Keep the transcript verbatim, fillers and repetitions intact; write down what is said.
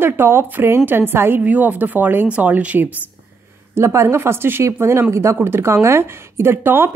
The top, front and side view of the following solid shapes. இதில் பாருங்கள், first shape வந்து நமக்கு இதாக கொடுத்துருக்காங்க. இதை டாப்.